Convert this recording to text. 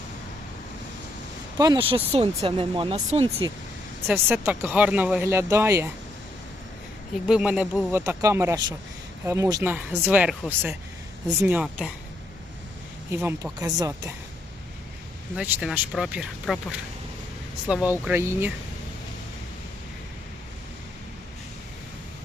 Погано, що сонця нема. На сонці це все так гарно виглядає. Якби в мене була та камера, що можна зверху все зняти і вам показати. Бачите, наш прапор. Слава Україні!